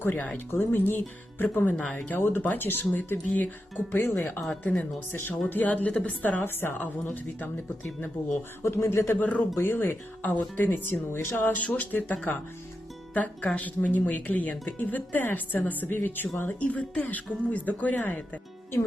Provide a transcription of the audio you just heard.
Докоряють, коли мені припоминають: а от бачиш, ми тобі купили, а ти не носиш, а от я для тебе старався, а воно тобі там не потрібне було. От ми для тебе робили, а от ти не цінуєш, а що ж ти така? Так кажуть мені мої клієнти, і ви теж це на собі відчували, і ви теж комусь докоряєте. І